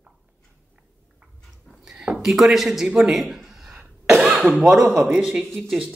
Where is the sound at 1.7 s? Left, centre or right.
Centre.